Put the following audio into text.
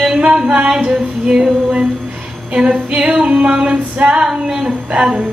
In my mind of you, and in a few moments I'm in a better